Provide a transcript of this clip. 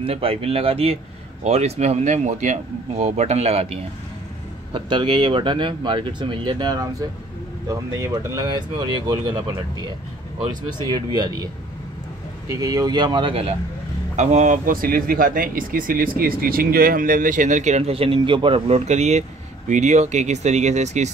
हमने पाइपिंग लगा दी है और इसमें हमने मोतियाँ वो बटन लगा दिए हैं। पत्थर के ये बटन है, मार्केट से मिल जाते हैं आराम से। तो हमने ये बटन लगाया इसमें और ये गोल गला पलट दिया है और इसमें स्लीट भी आ रही है। ठीक है, ये हो गया हमारा गला। अब हम आपको स्लीव्स दिखाते हैं। इसकी स्लीव्स की स्टिचिंग जो है हमने अपने चैनल किरण फैशन इनके ऊपर अपलोड करी है वीडियो के किस तरीके से इसकी।